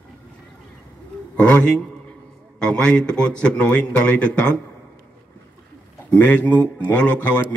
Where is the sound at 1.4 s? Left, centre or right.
Centre.